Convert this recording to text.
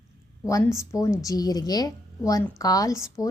1 spoon ಜೀರಿಗೆ, 1/4 spoon.